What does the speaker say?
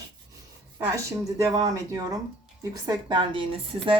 Ben şimdi devam ediyorum. Yüksek benliğini size.